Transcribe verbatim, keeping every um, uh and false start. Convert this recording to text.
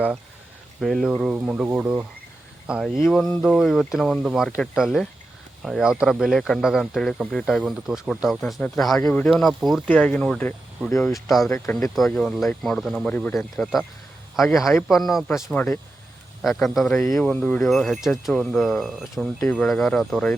ಬೇಲೂರು, ಮುಂಡಗೋಡು, ಆ, ಈ ಒಂದು ಇವತ್ತಿನ ಒಂದು ಮಾರ್ಕೆಟಲ್ಲಿ ಯಾವ ಥರ ಬೆಲೆ ಕಂಡದ ಅಂತೇಳಿ ಕಂಪ್ಲೀಟಾಗಿ ಒಂದು ತೋರಿಸ್ಕೊಡ್ತಾ ಹೋಗ್ತೀನಿ ಸ್ನೇಹಿತರೆ. ಹಾಗೆ ವಿಡಿಯೋನ ಪೂರ್ತಿಯಾಗಿ ನೋಡಿರಿ. ವಿಡಿಯೋ ಇಷ್ಟ ಆದರೆ ಖಂಡಿತವಾಗಿ ಒಂದು ಲೈಕ್ ಮಾಡೋದನ್ನು ಮರಿಬೇಡಿ ಅಂತ ಹೇಳ್ತಾ, ಹಾಗೆ ಹೈಪನ್ನು ಪ್ರೆಸ್ ಮಾಡಿ. ಯಾಕಂತಂದರೆ ಈ ಒಂದು ವಿಡಿಯೋ ಹೆಚ್ಚೆಚ್ಚು ಒಂದು ಶುಂಠಿ ಬೆಳೆಗಾರ ಅಥವಾ ರೈತ.